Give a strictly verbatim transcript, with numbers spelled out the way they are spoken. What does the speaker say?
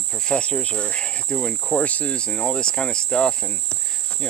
Professors are doing courses and all this kind of stuff, and you